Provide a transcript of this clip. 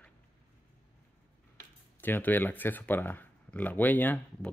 Tiene todavía el acceso para la huella.